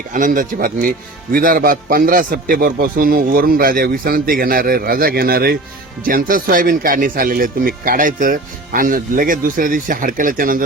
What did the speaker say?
आनंदाची बातमी, विदर्भात 15 सप्टेंबरपासून वरुण राजा विश्रांती घेणार आहे, रजा घेणार आहे. ज्यांचं सोयाबीन काढणीस आलेलं आहे, तुम्ही काढायचं आणि लगेच दुसऱ्या दिवशी हडकल्याच्या नंतर.